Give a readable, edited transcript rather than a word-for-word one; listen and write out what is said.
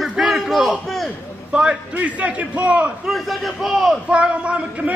Vehicle. 5, 3 second pause. 3 second pause. Fire on my command.